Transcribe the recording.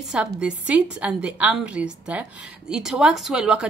Up the seat and the armrest. It works well.